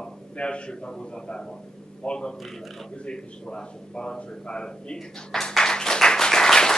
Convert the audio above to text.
Felső tagozatában hallgatói, illetve a középiskolások, parancsolj, fáradj ki!